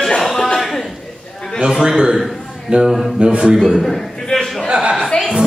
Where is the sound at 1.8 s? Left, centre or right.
Right.